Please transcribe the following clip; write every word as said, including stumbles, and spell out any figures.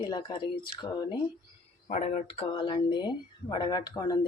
ఇలా కరిగించుకొని వడగట్టుకోవాలండి. వడగట్టుకోవడం.